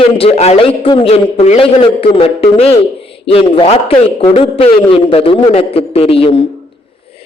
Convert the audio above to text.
என்று அழைக்கும் என் பிள்ளைகளுக்கு மட்டுமே என் வாக்கை கொடுப்பேன் என்பதும் உனக்கு தெரியும்.